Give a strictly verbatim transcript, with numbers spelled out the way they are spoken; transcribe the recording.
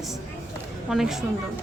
অনেক সুন্দর।